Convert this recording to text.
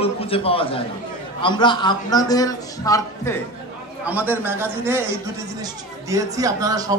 খুঁজে পাওয়া যায় না। আমরা আপনাদের স্বার্থে আমাদের ম্যাগাজিনে এই দুটি জিনিস দিয়েছি, আপনারা সবাই।